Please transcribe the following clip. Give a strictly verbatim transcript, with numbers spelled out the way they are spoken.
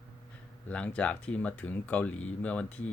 หลังจากที่มาถึงเกาหลีเมื่อวันที่